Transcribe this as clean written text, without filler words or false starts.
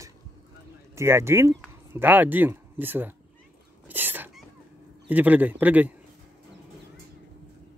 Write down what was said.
Ты один? Да, один. Иди сюда. Иди сюда. Иди прыгай, прыгай.